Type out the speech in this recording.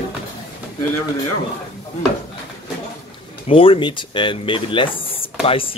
And everything else. More meat and maybe less spicy.